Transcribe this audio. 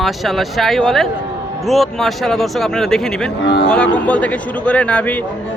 মাশাআল্লাহ, শাহিওয়ালের গ্রোথ মাশাআল্লাহ দর্শক আপনারা দেখে নেবেন। গলা কম্বল থেকে শুরু করে নাভি।